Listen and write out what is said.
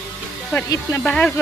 पर इतना बाहर।